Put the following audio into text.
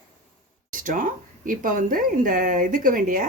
வச்சிட்டோம். இப்போ வந்து இந்த இதுக்கு வேண்டிய